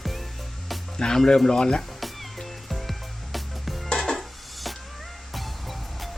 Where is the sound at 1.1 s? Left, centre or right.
Centre.